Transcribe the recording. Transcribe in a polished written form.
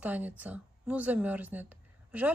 Останется, ну замерзнет. Жаль.